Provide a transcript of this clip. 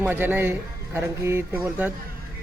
मजा नाही, कारण की ते बोलतात.